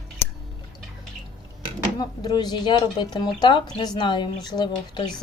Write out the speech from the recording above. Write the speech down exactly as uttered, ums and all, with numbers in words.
Ну, друзі, я робитиму так, не знаю, можливо, хтось.